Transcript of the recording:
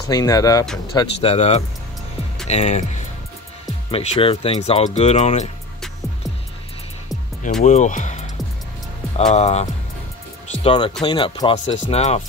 Clean that up and touch that up and make sure everything's all good on it. And we'll start our cleanup process now.